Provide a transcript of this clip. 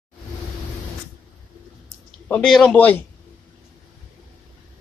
Pambihirang buhay.